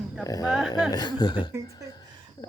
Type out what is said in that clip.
กลับบ้าน